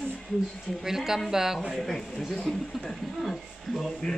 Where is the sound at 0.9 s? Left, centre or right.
Centre.